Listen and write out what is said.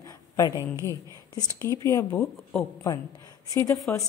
पढ़ेंगे। Just keep your book open. See the first.